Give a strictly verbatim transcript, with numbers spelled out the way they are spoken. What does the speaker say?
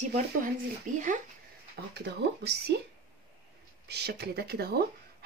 دي برضو هنزل بيها اهو كده اهو، بصي بالشكل ده كده اهو.